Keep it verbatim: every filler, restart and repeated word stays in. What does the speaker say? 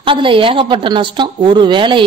அதுல ஏகப்பட்ட நஷ்டம். ஒரு வேலையை.